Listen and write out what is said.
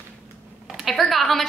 I forgot how much